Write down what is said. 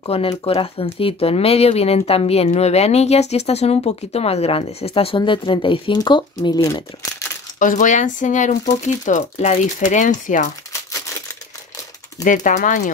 Con el corazoncito en medio vienen también 9 anillas y estas son un poquito más grandes. Estas son de 35 milímetros. Os voy a enseñar un poquito la diferencia de tamaño.